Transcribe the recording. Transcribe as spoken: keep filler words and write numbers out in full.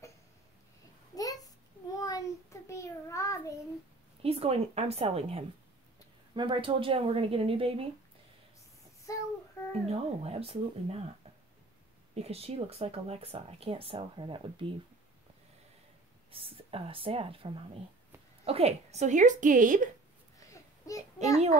This one to be Robin. He's going, I'm selling him. Remember I told you we're gonna get a new baby? Sell her. No, absolutely not. Because she looks like Alexa. I can't sell her. That would be uh, sad for mommy. Okay, so here's Gabe. And you